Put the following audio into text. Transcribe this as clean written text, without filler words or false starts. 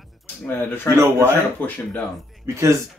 Yeah, they're trying to push him down. Because